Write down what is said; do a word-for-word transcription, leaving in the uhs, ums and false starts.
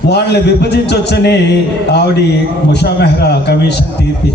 వాళ్ళని విభజించవచ్చని ఆవిడ ఉషా మెహ్రా కమిషన్ తీర్పు.